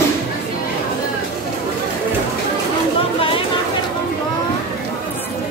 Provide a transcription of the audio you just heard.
Monggo Mbak, mampir monggo.